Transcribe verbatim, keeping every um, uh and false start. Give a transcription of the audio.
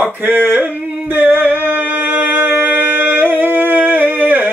叫んで。